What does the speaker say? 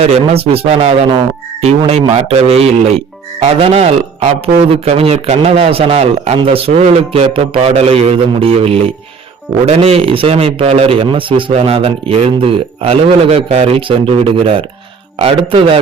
MS விஸ்வநாதனோ டியூனை மாற்றவே இல்லை. அதனால் அப்போது கவிஞர் கண்ணதாசனால் அந்த சூழலுக்கேற்ப பாடலை எழுத முடியவில்லை. உடனே இசையமைப்பாளர் MS Viswanathan எழுந்து அலுவலக காரில் சென்று விடுகிறார். அடுத்ததாக.